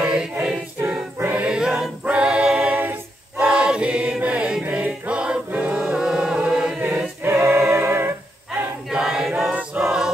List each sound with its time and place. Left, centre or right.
0.0 s choir: centre
2.0 s a capella: right
4.6 s music: right
6.8 s choir: right
7.2 s a capella: right
8.9 s choir: centre